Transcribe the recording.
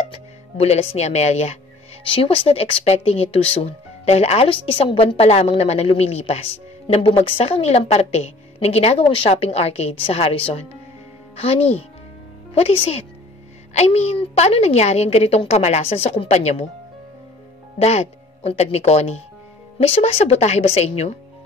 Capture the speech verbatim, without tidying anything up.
Bulalas ni Amelia. She was not expecting it too soon dahil halos isang buwan pa lamang naman ang lumilipas nang bumagsak ang ilang parte ng ginagawang shopping arcade sa Harrison. Honey, what is it? I mean, paano nangyari ang ganitong kamalasan sa kumpanya mo? Dad, untag ni Connie, may sumasabotahe ba sa inyo?